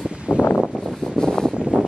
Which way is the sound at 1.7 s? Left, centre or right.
Right.